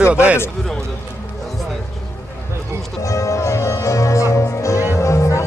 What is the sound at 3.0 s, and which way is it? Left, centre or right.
Music, left.